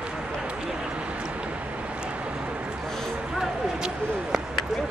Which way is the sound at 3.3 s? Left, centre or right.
Centre.